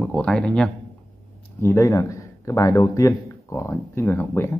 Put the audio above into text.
Cổ tay đây nha. Thì đây là cái bài đầu tiên của cái người học vẽ.